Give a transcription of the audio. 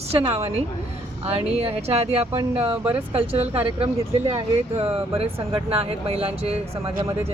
च्या नावाने. आणि ह्याच्या आधी आपण बरेच कल्चरल कार्यक्रम घेतलेले आहेत. बरेच संघटना आहेत महिलांचे समाजामध्ये.